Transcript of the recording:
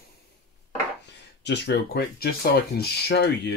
Just real quick, just so I can show you.